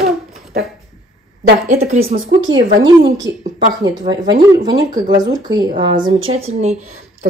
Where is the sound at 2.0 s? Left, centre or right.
Right.